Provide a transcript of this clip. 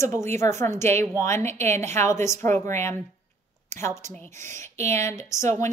A believer from day one in how this program helped me. And so when